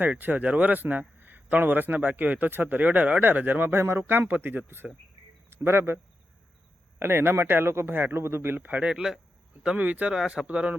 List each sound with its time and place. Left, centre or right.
0.1 s a man's voice: right
7.0 s a man's voice: right
8.8 s speech: centre
9.7 s a man's voice: right